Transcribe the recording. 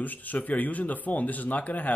So if you're using the phone, this is not going to happen.